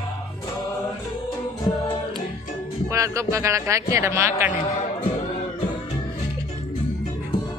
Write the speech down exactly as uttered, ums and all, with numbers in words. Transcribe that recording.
Kalau kakak laki-laki ada makan ini.